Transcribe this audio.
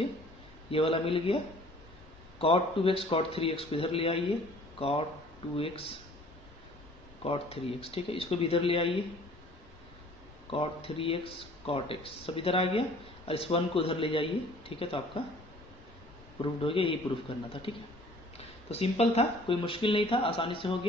ये वाला मिल गया, cot 2x cot 3x को इधर ले आइए, cot 2x cot 3x, ठीक है, इसको भी इधर ले आइए, cot 3x cot x सब इधर आ गया, और इस 1 को उधर ले जाइए, ठीक है, तो आपका प्रूफ्ड हो गया, ये प्रूफ करना था, ठीक है। तो सिंपल था, कोई मुश्किल नहीं था, आसानी से हो गया।